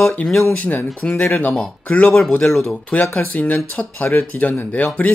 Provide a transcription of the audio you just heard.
임영웅 씨는 국내를 넘어 글로벌 모델로도 도약할 수 있는 첫 발을 디뎠는데요.